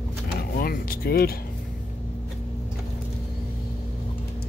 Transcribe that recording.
That one, it's good.